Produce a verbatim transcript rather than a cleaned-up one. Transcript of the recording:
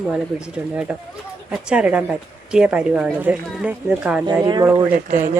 പോലെ പിടിച്ചിട്ടുണ്ട് കേട്ടോ. അച്ചാറിടാൻ പറ്റിയ പരുവാണിത്. ഇത് കാന്താരി മുളക് കൂടെ ഇട്ട് കഴിഞ്ഞാൽ.